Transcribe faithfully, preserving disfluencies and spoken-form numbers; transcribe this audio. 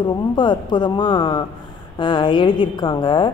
ரொம்ப அற்புதமாக எழுதியிருக்காங்க.